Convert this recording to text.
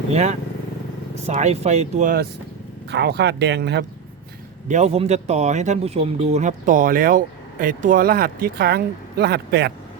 เนี่ย สายไฟตัว ขาวคาดแดงนะครับ เดี๋ยวผมจะต่อให้ท่านผู้ชมดูนะครับ ต่อแล้วไอตัวรหัสที่ค้างรหัส8